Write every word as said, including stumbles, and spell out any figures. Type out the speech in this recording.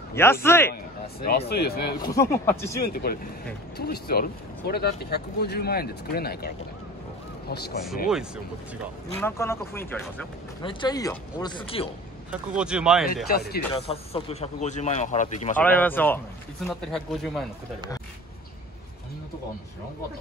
安い。安いですね。子供はちじゅうえんってこれ取る必要ある？これだってひゃくごじゅうまん円で作れないから、これ。確かにね。すごいですよ、こっちが。なかなか雰囲気ありますよ。めっちゃいいよ。俺好きよ。ひゃくごじゅうまん円でめっちゃ好きです。じゃあ早速ひゃくごじゅうまん円を払っていきましょう。払いましょう。いつになったらひゃくごじゅうまん円のくだり。こんなとこあんの知らんかった。